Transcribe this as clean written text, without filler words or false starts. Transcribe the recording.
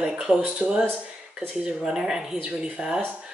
Like close to us, because he's a runner and he's really fast.